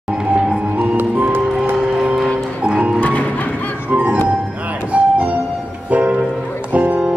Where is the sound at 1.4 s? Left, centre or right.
Centre.